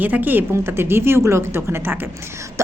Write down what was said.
থাকি এবং তাদের রিভিউগুলো কিন্তু ওখানে থাকে। তো।